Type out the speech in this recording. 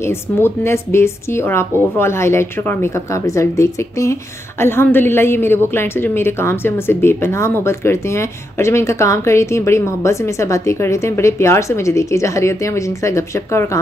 Smoothness base की और आप ओवरऑल हाइलाइटर का और मेकअप का आप रिजल्ट देख सकते हैं। अल्हम्दुलिल्लाह ये मेरे वो क्लाइंट्स हैं जो मेरे काम से मुझसे बेपनाह मोहब्बत करते हैं और जब मैं इनका काम कर रही थी बड़ी मोहब्बत से मेरे साथ बातें कर रहे थे, बड़े प्यार से मुझे देखे जा रहे होते हैं। मुझे इनके साथ गपशप का और काम।